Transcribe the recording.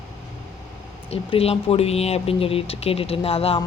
எப்படிலாம் போடுவீங்க அப்படின்னு சொல்லிட்டு கேட்டுட்டு இருந்தேன். அதான்.